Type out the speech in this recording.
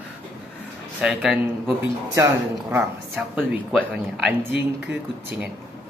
Saya akan berbincang dengan korang, siapa lebih kuat sebenarnya, anjing ke kucing kan?